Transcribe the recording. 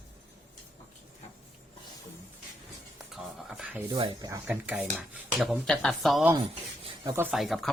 โอเคครับ ผม ขออภัยด้วยไปเอากรรไกรมา เดี๋ยวผมจะตัดซอง แล้วก็ใส่กับข้าว